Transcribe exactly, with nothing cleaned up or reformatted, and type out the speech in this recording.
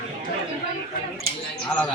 હાલો.